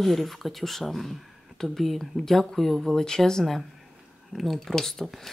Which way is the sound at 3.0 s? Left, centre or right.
Centre.